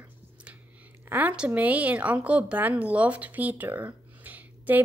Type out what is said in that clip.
Aunt May and Uncle Ben loved Peter. They